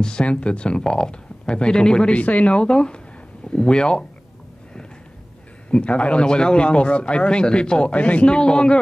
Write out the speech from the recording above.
Consent that's involved. I think Did anybody say no, though? Well, I don't know whether people. I think people. It's no longer.